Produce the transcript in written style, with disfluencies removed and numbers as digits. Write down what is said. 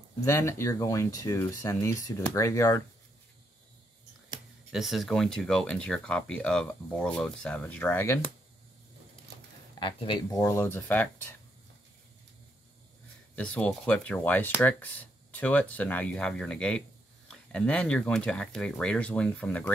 Then you're going to send these two to the graveyard. This is going to go into your copy of Borreload Savage Dragon. Activate Borreload's effect. This will equip your Whystrix to it, so now you have your negate. And then you're going to activate Raider's Wing from the